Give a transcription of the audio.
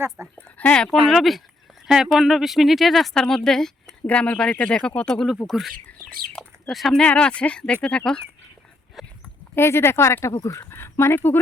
রাস্তা। হ্যাঁ, 15-20 মিনিটের রাস্তার মধ্যে গ্রামের বাড়িতে দেখো কতগুলো পুকুর। তো সামনে আরও আছে, দেখতে থাকো। এই যে দেখো আরেকটা পুকুর, মানে পুকুর।